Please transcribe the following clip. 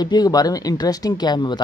IPO के बारे में इंटरेस्टिंग क्या है मैं बता।